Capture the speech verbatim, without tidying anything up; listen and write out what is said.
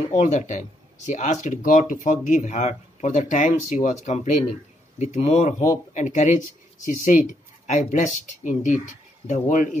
All the time. She asked God to forgive her for the time she was complaining. With more hope and courage, she said, "I blessed indeed. The world.